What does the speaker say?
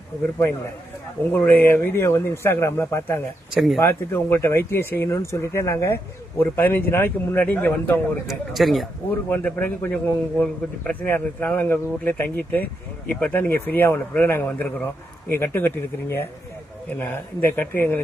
விருப்பம் இல்லை. உங்களுடைய வீடியோ வந்து இன்ஸ்டாகிராமில் பார்த்தாங்க. சரிங்க. பார்த்துட்டு உங்கள்கிட்ட வைத்தியம் செய்யணும்னு சொல்லிட்டு நாங்கள் ஒரு 15 நாளைக்கு முன்னாடி இங்கே வந்தோம் ஊருக்கு. சரிங்க. ஊருக்கு வந்த பிறகு கொஞ்சம் உங்களுக்கு கொஞ்சம் பிரச்சனையாக இருந்ததுனால நாங்கள் ஊர்லேயே தங்கிட்டு இப்போ தான் நீங்கள் ஃப்ரீயாக வந்த பிறகு நாங்கள் வந்திருக்கிறோம். நீங்கள் கட்டு கட்டியிருக்கிறீங்க. ஏன்னா இந்த கட்டு எங்களுக்கு.